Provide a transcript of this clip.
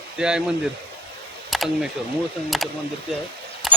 ते आहे मंदिर संगमेश्वर, मूळ संगमेश्वर मंदिर ते आहे.